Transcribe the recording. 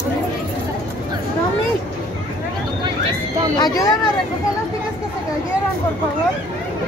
Tommy, ayúdame a recoger los tickets que se cayeron, por favor.